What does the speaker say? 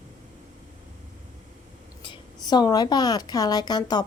200 บาทค่ะ รายการต่อ